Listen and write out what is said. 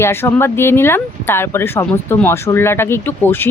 সম্বাদ দিয়ে নিলাম। তারপরে সমস্ত মশলাটাকে একটু কষিয়ে।